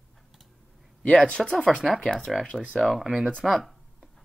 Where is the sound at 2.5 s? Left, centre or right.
Centre.